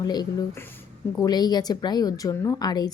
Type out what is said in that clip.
এগুলো গলেই গেছে প্রায় ওর জন্য। আর এই।